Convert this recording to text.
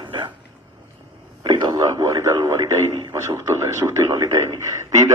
Anda. Ridallah wa ridal walidaini wa suhtul walidaini. Tidak.